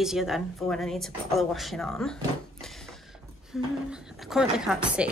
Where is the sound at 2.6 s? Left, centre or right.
Centre.